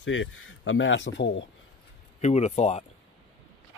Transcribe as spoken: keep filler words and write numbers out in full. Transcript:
See a massive hole. Who would have thought?